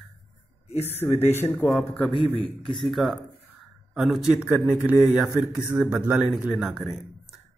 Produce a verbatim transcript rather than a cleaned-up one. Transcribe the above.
इस विदेशन को आप कभी भी किसी का अनुचित करने के लिए या फिर किसी से बदला लेने के लिए ना करें।